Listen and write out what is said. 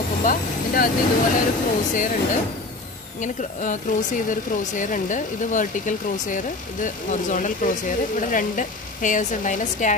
നോക്കുമ്പോൾ ഇതിന്റെ അകത്ത് ഇതുപോലെ ഒരു ക്രോസ് ഹെയർ ഉണ്ട്. ഇങ്ങനെ ക്രോസ് ചെയ്തൊരു ക്രോസ് ഹെയർ ഉണ്ട്. ഇത് vertical cross hair, ഇത് horizontal cross hair. ഇവിടെ രണ്ട് ഹെയർസ് ഉണ്ട്. അതിനെ.